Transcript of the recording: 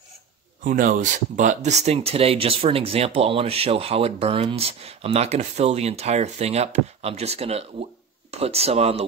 Who knows? But this thing today, just for an example, I want to show how it burns. I'm not going to fill the entire thing up. I'm just going to put some on the